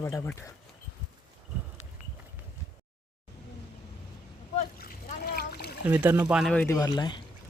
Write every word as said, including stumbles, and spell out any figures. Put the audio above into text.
पटापट. तर मित्रांनो, पाणी बघ किती भरलं आहे.